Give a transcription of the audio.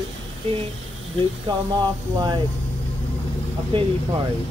Seem to come off like a pity party.